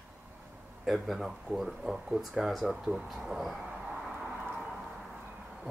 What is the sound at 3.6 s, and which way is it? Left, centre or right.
Vehicle, centre.